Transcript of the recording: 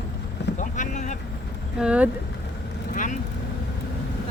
2,000นะครับ เออ พัน